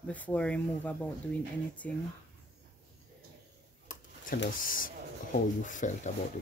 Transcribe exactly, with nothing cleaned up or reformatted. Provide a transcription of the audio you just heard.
Before he move about doing anything. Tell us how you felt about the